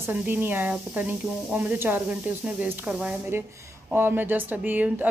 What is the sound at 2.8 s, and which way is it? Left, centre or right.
Speech, centre.